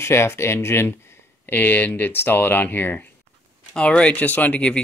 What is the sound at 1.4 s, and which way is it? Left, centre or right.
Speech, left.